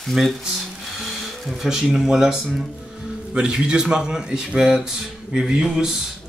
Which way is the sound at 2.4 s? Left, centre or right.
Centre.